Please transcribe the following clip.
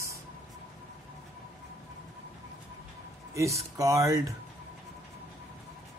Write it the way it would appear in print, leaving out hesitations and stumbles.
Is called.